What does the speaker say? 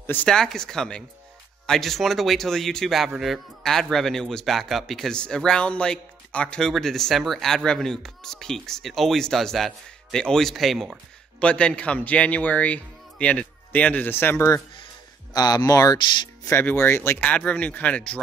The stack is coming. I just wanted to wait till the YouTube ad revenue was back up, because around like October to December, ad revenue peaks. It always does that. They always pay more. But then come January, the end of December, March, February, like ad revenue kind of